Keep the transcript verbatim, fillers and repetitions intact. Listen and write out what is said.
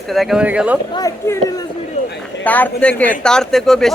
দেখা হয়ে গেল। তার থেকে তার থেকেও বেশি।